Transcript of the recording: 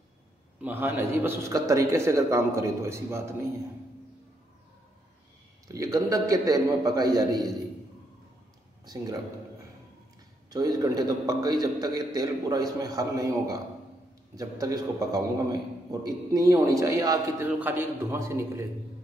महान है जी, बस उसका तरीके से अगर काम करे तो ऐसी बात नहीं है। तो ये गंधक के तेल में पकाई जा रही है जी सिंगरफ। 24 घंटे तो पक गई, जब तक ये तेल पूरा इसमें हल नहीं होगा जब तक इसको पकाऊंगा मैं। और इतनी ही होनी चाहिए आग की तेल, खाली एक धुआं से निकले।